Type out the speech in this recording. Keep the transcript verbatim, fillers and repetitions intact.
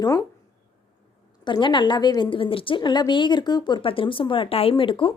பாருங்கள், நல்லாவே வெந்து வந்துருச்சு. நல்லா வேகிறதுக்கு ஒரு பத்து நிமிஷம் போல் டைம் எடுக்கும்.